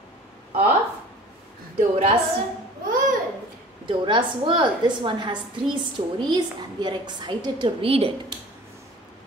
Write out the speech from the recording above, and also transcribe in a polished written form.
Of Dora's World. Dora's World. This one has 3 stories and we are excited to read it.